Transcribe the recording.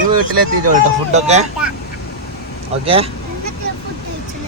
വീട്ടിലെത്തിയിട്ടുള്ളൂ കേട്ടോ ഫുഡൊക്കെ. ഓക്കെ.